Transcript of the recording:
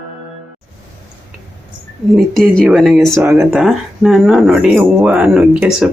ನಿತ್ಯ ಜೀವನಕ್ಕೆ ಸ್ವಾಗತ. ನಾನು ನೋಡಿ ಹೂವು ನುಗ್ಗೆ ಸೊಪ್ಪು.